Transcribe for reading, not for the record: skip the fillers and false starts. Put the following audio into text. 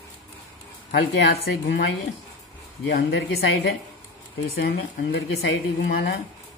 हल्के हाथ से घुमाइए। ये अंदर की साइड है तो इसे हमें अंदर की साइड ही घुमाना है।